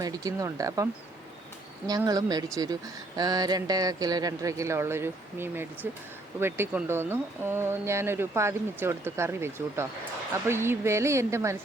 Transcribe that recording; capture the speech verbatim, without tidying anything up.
മേടിക്കുന്നുണ്ട്. അപ്പം ഞങ്ങളും മേടിച്ചൊരു രണ്ടര കിലോ രണ്ടര കിലോ ഉള്ളൊരു മീൻ മേടിച്ച് വെട്ടിക്കൊണ്ടുവന്നു. ഞാനൊരു പാതി മിച്ചം എടുത്ത് കറി വെച്ചു കേട്ടോ. അപ്പോൾ ഈ വില എന്റെ മനസ്സിൽ.